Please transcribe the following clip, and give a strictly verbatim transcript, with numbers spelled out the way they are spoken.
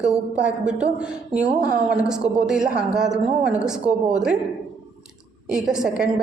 ಉಪ್ಪು ಹಾಕಿಬಿಟ್ಟು ನೀವು ಒಣಗಿಸ್ಕೋಬೋದು, ಇಲ್ಲ ಹಾಗಾದ್ರೂ ಒಣಗಿಸ್ಕೋಬೋದು ರೀ. ಈಗ ಸೆಕೆಂಡ್.